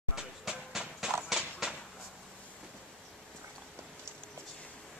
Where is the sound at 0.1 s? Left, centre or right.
Centre.